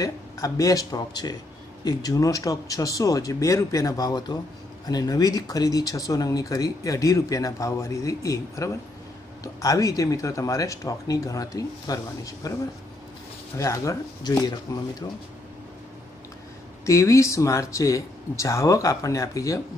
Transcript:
આ બે સ્ટોક છે, એક જૂનો સ્ટોક 600 જે 2 રૂપિયાના ભાવ હતો અને નવી ખરીદી 600 નંગની કરી એ 2.5 રૂપિયાના ભાવવાળી એ, બરાબર? તો આવી રીતે મિત્રો તમારે સ્ટોકની ગણતરી કરવાની છે, બરાબર? હવે આગળ જોઈએ રકમમાં મિત્રો, 23 માર્ચે જાવક આપણને આપી છે.